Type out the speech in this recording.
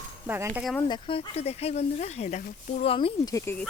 বাগানটা কেমন দেখো, একটু দেখাই বন্ধুরা। হ্যাঁ দেখো, পুরো আমি ঢেকে গেছি।